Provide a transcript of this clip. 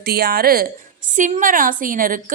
6. சிம்ம ராசியினருக்கு.